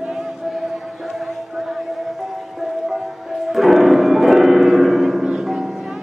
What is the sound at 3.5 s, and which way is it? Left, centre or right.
Music, centre.